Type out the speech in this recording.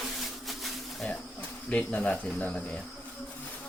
Kaya, late na natin lalagay yan.